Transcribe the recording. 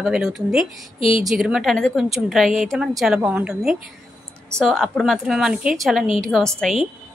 వెలుగుతుంది. ఈ జిగురుమట్టి అనేది కొంచెం డ్రై అయితే మనకి చాలా బాగుంటుంది. సో అప్పుడు మాత్రమే మనకి చాలా నీట్గా వస్తాయి.